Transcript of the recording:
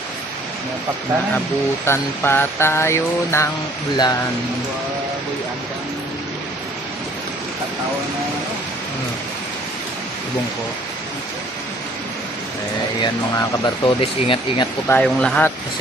Naabutan pa tayo ng ulan. Buyan kang tatawa na ano. Bungko. Eh, yan mga kabartodes, ingat-ingat po tayong lahat kasi.